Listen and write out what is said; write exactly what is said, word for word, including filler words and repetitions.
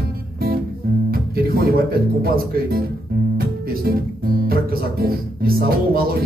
Переходим опять к кубанской песне про казаков. Есаул.